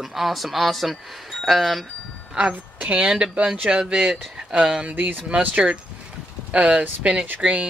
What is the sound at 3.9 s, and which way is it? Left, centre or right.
Speech, centre.